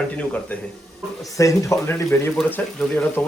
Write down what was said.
Continue করতে হ্যাঁ। Saint already বেরিয়ে পড়েছে, যদি এটা।